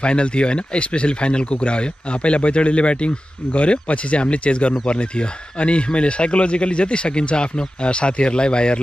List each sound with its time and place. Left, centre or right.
0.0 s speech: left